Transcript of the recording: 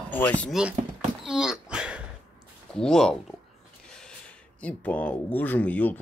Возьмем кувалду и положим ее.